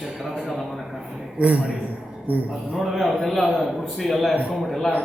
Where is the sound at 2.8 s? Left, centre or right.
Centre.